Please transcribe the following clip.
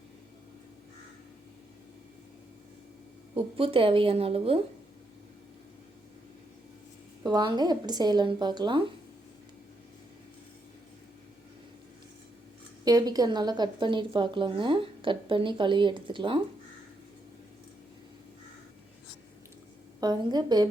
உப்பு தேவையான அளவு. இப்போ வாங்க எப்படி செய்யலான்னு பார்க்கலாம். பேபிகார்ன் நல்லா கட் பண்ணிட்டு பார்க்கலாங்க. கட் பண்ணி கழுவி எடுத்துக்கலாம். பாருங்கள், பேபி.